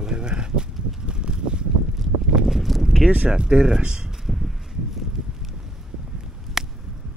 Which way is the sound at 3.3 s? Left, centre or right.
Right.